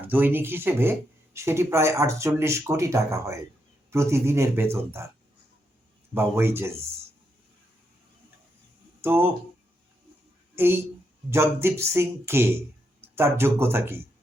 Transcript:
দৈনিক হিসেবে সেটি প্রায় 48 কোটি টাকা হয় প্রতিদিনের বেতন তার, বা ওয়েজেস। তো এই জগদীপ সিং কে, তার যোগ্যতা কি?